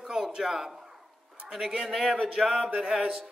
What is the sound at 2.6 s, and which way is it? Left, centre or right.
Speech, right.